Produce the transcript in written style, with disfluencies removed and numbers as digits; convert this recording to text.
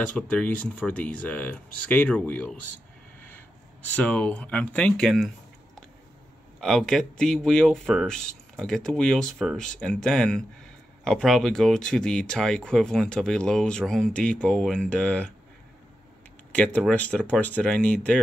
That's what they're using for these skater wheels. So I'm thinking I'll get the wheel first. I'll get the wheels first, and then I'll probably go to the Thai equivalent of a Lowe's or Home Depot and get the rest of the parts that I need there.